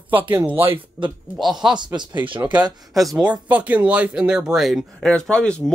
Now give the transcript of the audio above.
Fucking life, a hospice patient, okay, has more fucking life in their brain and has probably